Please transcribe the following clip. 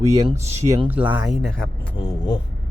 เวียงเชียงรายนะครับโอ้โห